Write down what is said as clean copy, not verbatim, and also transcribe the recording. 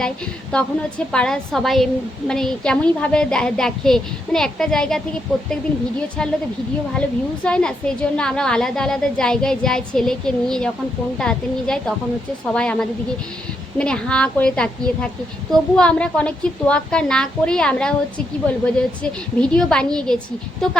তখন হচ্ছে পাড়ার সবাই মানে কেমনইভাবে দেখে, মানে একটা জায়গা থেকে প্রত্যেক দিন ভিডিও ছাড়লে তো ভিডিও ভালো ভিউজ হয় না, সেই জন্য আমরা আলাদা আলাদা জায়গায় যাই। ছেলেকে নিয়ে যখন ফোনটা হাতে নিয়ে যাই তখন হচ্ছে সবাই আমাদের দিকে মানে হাঁ করে তাকিয়ে থাকে। তবুও আমরা কোনো কিছু তোয়াক্কা না করেই আমরা হচ্ছে কী বলবো যে হচ্ছে ভিডিও বানিয়ে গেছি। তো।